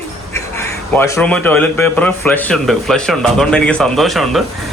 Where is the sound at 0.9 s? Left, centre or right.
Centre.